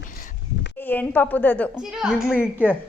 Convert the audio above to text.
ಹೆಣ್ ಪಾಪುದದು. ಇರ್ಲಿ ಇಕ್ಕೆ.